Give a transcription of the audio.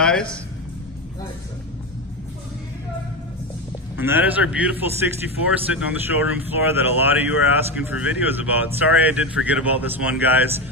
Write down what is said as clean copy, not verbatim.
Guys. And that is our beautiful 64 sitting on the showroom floor that a lot of you are asking for videos about. Sorry I did forget about this one, guys.